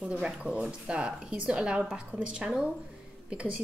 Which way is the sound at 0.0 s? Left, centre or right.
Centre.